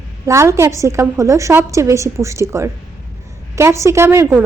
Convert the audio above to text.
লাল capsicum হলো সবচেয়ে বেশি পুষ্টিকর। ক্যাপসিকামের গুণ।